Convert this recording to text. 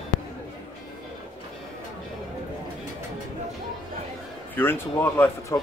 If you're into wildlife photography,